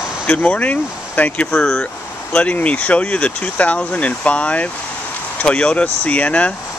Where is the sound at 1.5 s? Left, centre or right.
Centre.